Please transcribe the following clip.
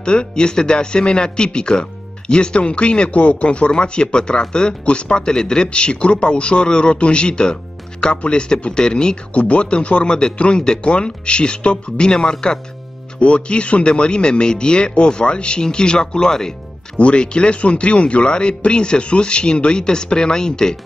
Este de asemenea tipică. Este un câine cu o conformație pătrată, cu spatele drept și crupa ușor rotunjită. Capul este puternic, cu bot în formă de trunchi de con și stop bine marcat. Ochii sunt de mărime medie, oval și închiși la culoare. Urechile sunt triunghiulare, prinse sus și îndoite spre înainte.